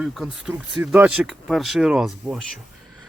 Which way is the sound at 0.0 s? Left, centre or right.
Centre.